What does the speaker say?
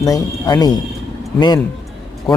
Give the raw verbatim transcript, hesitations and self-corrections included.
नाही आणि मेन.